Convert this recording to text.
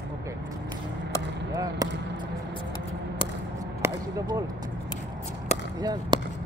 Okay. Yan. Ayos si double. Yan.